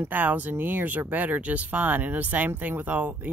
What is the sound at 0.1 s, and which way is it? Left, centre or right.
Speech, right.